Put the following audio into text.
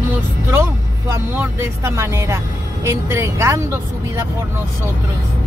Mostró su amor de esta manera, entregando su vida por nosotros.